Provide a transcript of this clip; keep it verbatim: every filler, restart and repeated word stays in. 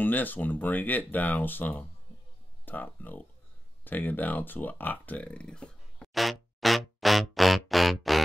This one to bring it down some. Top note. Take it down to an octave.